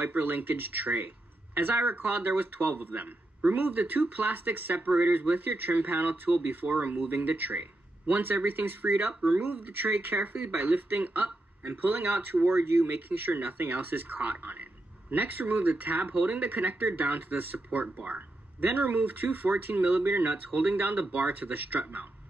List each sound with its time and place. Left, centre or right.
0.0 s speech: right